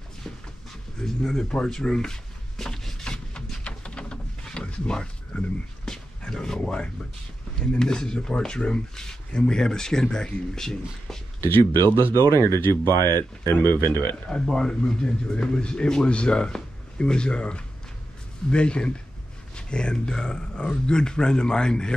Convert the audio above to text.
There's another parts room. It's locked. I don't know why, but and then this is a parts room, and we have a skin packing machine. Did you build this building or did you buy it and move into it? I bought it and moved into it. It was vacant, and a good friend of mine,